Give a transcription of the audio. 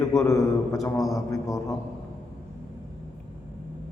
ஒரு பச்சை மிளகா அப்படி போடுறோம்.